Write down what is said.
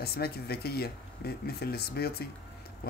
الأسماك الذكية مثل السبيطي.